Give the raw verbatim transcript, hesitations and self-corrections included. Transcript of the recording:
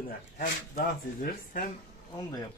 Hem dans ederiz hem onu da yaparız.